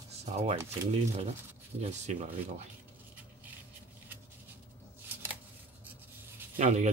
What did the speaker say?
稍為整攣佢啦，呢個攝落呢個位，因為你嘅。